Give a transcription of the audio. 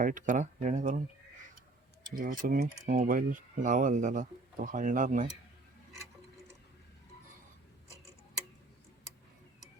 Tight करा, जेणेकरून जेव्हा तुम्ही मोबाईल लावाल त्याला तो हलणार नाही.